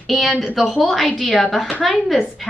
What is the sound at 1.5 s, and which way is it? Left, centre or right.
Speech, centre.